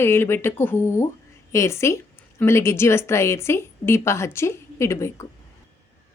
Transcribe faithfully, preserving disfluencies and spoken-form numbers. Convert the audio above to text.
ಏಳು ಬೆಟ್ಟಕ್ಕೂ ಹೂವು ಏರಿಸಿ, ಆಮೇಲೆ ಗೆಜ್ಜೆ ವಸ್ತ್ರ ಏರಿಸಿ, ದೀಪ ಹಚ್ಚಿ ಇಡಬೇಕು.